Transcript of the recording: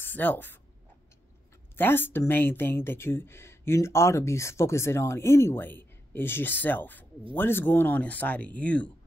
Self. That's the main thing that you ought to be focusing on anyway, is yourself. What is going on inside of you?